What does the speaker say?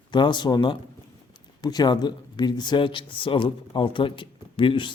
Daha sonra bu kağıdı bilgisayar çıktısı alıp alta bir üst.